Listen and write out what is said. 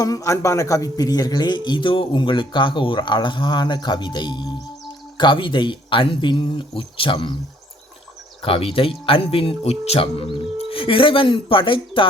அன்பான கவிப்பிரியர்களே, இதோ உங்களுக்காக ஒரு அழகான கவிதை. கவிதை அன்பின் உச்சம். கவிதை அன்பின் உச்சம். இறைவன் படைத்த.